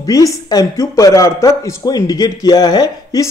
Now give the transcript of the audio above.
20 m³ per hour तक इसको indicate किया है इस।